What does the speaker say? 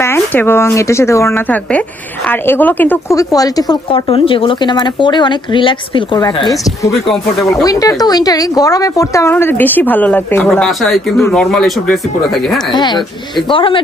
Pant এবং এটার সাথে ওড়না থাকবে। আর এগুলো কিন্তু খুবই কোয়ালিটিফুল কটন, যেগুলো কিনা মানে পরে অনেক রিল্যাক্স ফিল করবে অ্যাটলিস্ট। খুবই কমফোর্টেবল। উইন্টার তো উইন্টারই, গরমে পড়তে আমার মনে হয় বেশি ভালো লাগবে এগুলো। বাসায় কিন্তু নরমাল এসব ড্রেসই পরে থাকি। হ্যাঁ, গরমে।